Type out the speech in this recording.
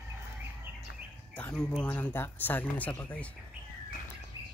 Daming bunga ng saging na saba guys.